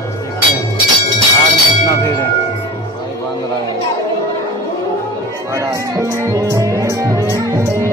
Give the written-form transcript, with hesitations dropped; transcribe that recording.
देखते हैं बाहर में इतना भीड़ है, भाई बांध रहा है महाराज।